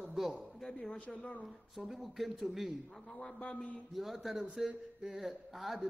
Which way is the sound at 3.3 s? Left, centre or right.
Left.